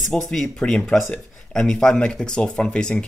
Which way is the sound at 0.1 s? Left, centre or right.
Centre.